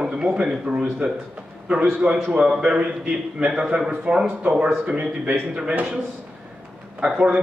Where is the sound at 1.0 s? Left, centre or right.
Right.